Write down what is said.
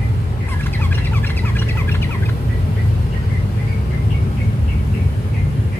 (no speech)